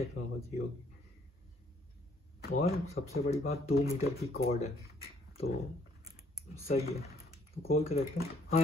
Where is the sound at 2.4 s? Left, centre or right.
Left.